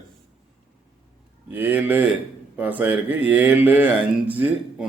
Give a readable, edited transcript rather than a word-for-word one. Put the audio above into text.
7 pass ஆகிருக்கு. 7 5.